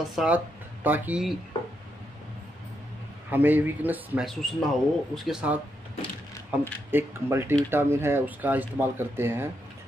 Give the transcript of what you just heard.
साथ ताकि हमें वीकनेस महसूस ना हो, उसके साथ हम एक मल्टीविटामिन है उसका इस्तेमाल करते हैं।